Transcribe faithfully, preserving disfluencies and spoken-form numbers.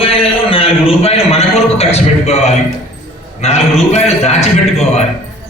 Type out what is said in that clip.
రూపాయలలో నాలుగు రూపాయలు మన కొరకు ఖర్చు పెట్టుకోవాలి, నాలుగు రూపాయలు దాచిపెట్టుకోవాలి.